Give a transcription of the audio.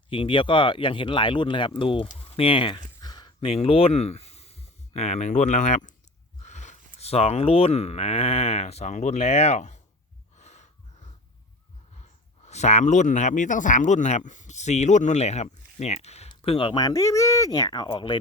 กิ่งเดียวก็ยังเห็นหลายรุ่นเลยครับ ดูเนี่ย หนึ่งรุ่น หนึ่งรุ่นแล้วครับ สองรุ่นสองรุ่นแล้ว สามรุ่นนะครับ มีตั้งสามรุ่นนะครับสี่รุ่นนู่นเลยครับ เนี่ยเพิ่งออกมานิดๆเนี่ยเอาออกเลย